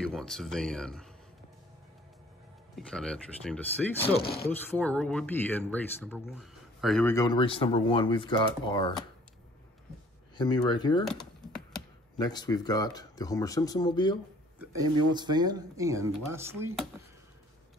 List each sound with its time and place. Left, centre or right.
0.0 s speech: centre
2.7 s speech: centre
4.1 s speech: left
4.5 s speech: centre
10.3 s speech: centre
12.2 s speech: centre
14.6 s speech: centre